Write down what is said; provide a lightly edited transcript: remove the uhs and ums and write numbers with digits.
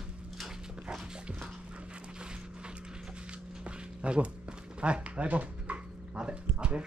大君、はい、大君、待て、待て。